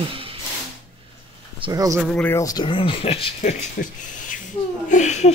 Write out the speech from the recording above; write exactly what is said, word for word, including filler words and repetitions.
So how's everybody else doing?